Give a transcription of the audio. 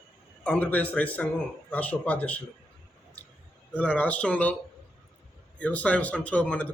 ఆంధ్రప్రదేశ్ రైతు సంఘం రాష్ట్ర ఉపాధ్యక్షులు. ఇలా రాష్ట్రంలో వ్యవసాయం సంక్షోభం అనేది.